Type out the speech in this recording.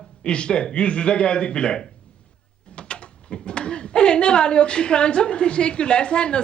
İşte yüz yüze geldik bile. Ne var ne yok Şükrancığım? Teşekkürler. Sen nasılsın?